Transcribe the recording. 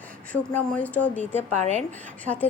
শুকনা মরিচটাও দিতে পারেন। সাথে।